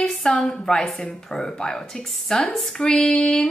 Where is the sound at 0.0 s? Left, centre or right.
Centre.